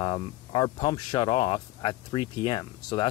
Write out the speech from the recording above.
Our pump shut off at 3 p.m. So that's